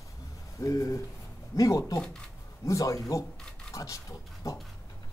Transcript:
見事無罪を勝ち取った。